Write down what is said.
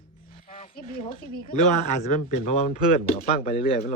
50 วิ 60 วิคือ หรือว่าอาจจะเป็นเพราะว่ามันเพลินบ่ฟังไปเรื่อยๆมัน